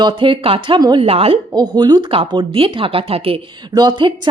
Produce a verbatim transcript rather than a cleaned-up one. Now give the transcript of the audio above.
রথের কাঠামো লাল ও হলুদ কাপড় দিয়ে ঢাকা থাকে। রথের।